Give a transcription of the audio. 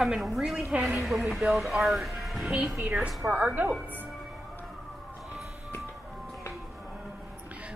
Come in really handy when we build our hay feeders for our goats.